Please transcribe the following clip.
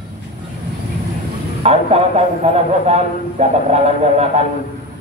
Ancang-ancang di sana bosan, siapa serangan yang akan.